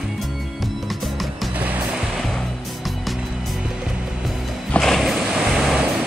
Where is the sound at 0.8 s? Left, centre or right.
Centre.